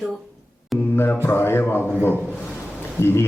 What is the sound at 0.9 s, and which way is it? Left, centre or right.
Music, left.